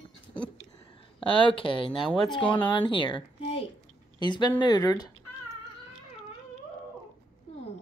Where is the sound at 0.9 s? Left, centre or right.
Left.